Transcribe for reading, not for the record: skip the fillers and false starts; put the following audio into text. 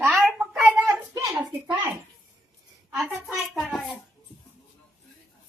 काय मग काय दारू प्यायलास की काय? आता काय करायला?